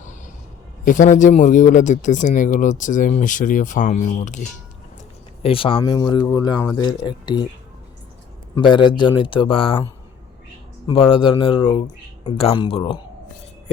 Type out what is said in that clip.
এখানে যে মুরগিগুলো দেখতেছেন এগুলো হচ্ছে যে মিশরীয় ফাওমি মুরগি। এই ফার্মি মুরগিগুলো আমাদের একটি ভাইরাসজনিত বা বড় ধরনের রোগ গামবোরো।